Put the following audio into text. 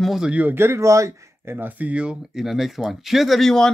Most of you will get it right, and I'll see you in the next one. Cheers, everyone.